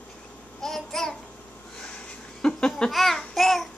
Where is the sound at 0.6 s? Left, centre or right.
Centre.